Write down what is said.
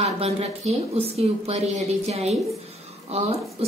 बन रखे, उसके ऊपर यह डिजाइन और।